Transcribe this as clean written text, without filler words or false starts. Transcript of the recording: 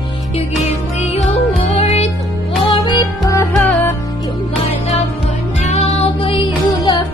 You give me your word, don't worry about her. You might love her now, but you love.